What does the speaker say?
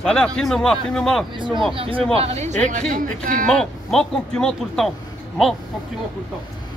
Voilà, filme-moi, filme-moi, filme-moi, filme-moi. Écris, écris, mens, mens comme tu mens tout le temps. Mens comme tu mens tout le temps.